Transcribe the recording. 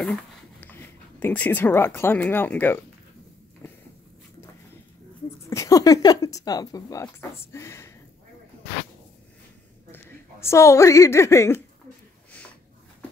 Thinks he's a rock climbing mountain goat. He's climbing on top of boxes. Soul, what are you doing?